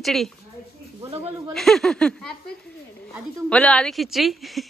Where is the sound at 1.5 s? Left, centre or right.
Centre.